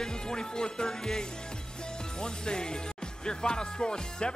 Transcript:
24-38 on stage. Your final score, 7.